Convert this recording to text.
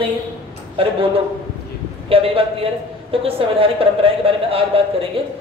नहीं है? अरे बोलो, क्या मेरी बात क्लियर है? तो कुछ संवैधानिक परंपराएं के बारे में आज बात करेंगे।